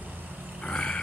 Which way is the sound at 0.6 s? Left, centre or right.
Left.